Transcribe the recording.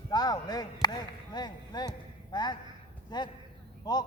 9เร่งเร่งเร่งเร่ง8 7 6